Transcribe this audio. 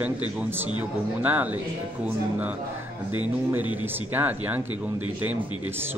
Consiglio comunale con dei numeri risicati, anche con dei tempi che